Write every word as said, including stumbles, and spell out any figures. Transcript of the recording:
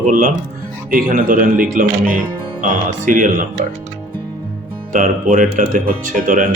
বললাম। এইখানে ধরেন লিখলাম আমি সিরিয়াল নাম্বার, তারপরেরটাতে হচ্ছে ধরেন।